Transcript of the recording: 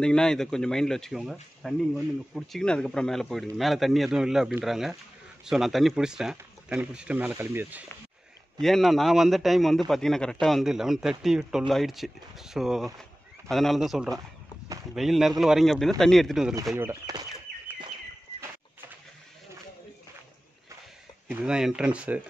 வந்தீங்கன்னா இதை கொஞ்சம் மைண்டில் வச்சுக்கோங்க. தண்ணி இங்கே வந்து இங்கே பிடிச்சிக்கின்னு அதுக்கப்புறம் மேலே போயிடுங்க. மேலே தண்ணி எதுவும் இல்லை அப்படின்றாங்க. ஸோ நான் தண்ணி பிடிச்சிட்டேன். தண்ணி பிடிச்சிட்டு மேலே கிளம்பியாச்சு. ஏன்னா நான் வந்த டைம் வந்து பார்த்திங்கன்னா கரெக்டாக வந்து 11:30 12 ஆயிடுச்சு. ஸோ அதனால தான் சொல்கிறேன், வெயில் நேரத்தில் வரீங்க அப்படின்னா தண்ணி எடுத்துகிட்டு வந்துடுங்க கையோட. இதுதான் என்ட்ரன்ஸு.